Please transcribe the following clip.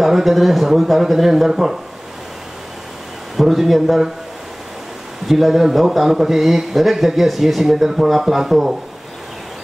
આરોગ્ય કેન્દ્ર, સામૂહિક આરોગ્ય કેન્દ્રની અંદર પણ ભરૂચની અંદર જિલ્લાની અંદર 9 તાલુકા છે, એ દરેક જગ્યાએ સીએસસીની અંદર પણ આ પ્લાન્ટો.